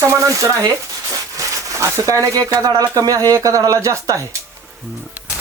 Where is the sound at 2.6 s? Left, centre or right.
Right.